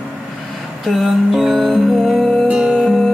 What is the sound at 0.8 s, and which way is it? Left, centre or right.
Music, centre.